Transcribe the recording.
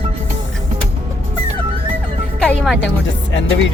കൈ മാറ്റം കൊണ്ട്. എന്റെ.